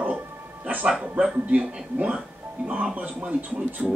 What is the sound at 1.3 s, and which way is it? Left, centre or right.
Speech, right.